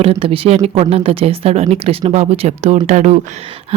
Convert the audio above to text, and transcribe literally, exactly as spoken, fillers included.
విషయాన్ని కొండంత చేస్తాడు అని కృష్ణబాబు చెప్తూ ఉంటాడు.